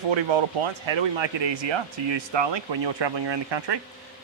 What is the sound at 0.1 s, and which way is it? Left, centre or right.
Speech, right.